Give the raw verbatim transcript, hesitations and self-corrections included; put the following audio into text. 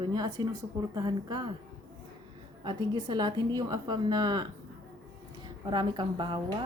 Niya at sinusuportahan ka. At higit sa lahat, hindi yung afam na marami kang bawal.